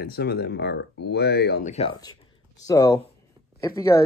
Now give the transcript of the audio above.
And some of them are way on the couch. So, if you guys